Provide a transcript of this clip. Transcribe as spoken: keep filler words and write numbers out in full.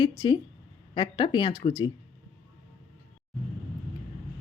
দিচ্ছি একটা পেঁয়াজ কুচি।